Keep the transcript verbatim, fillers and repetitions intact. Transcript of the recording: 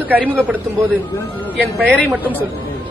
அறிமுகப்படுத்தும் போது என் பெயரை மட்டும் சொல்.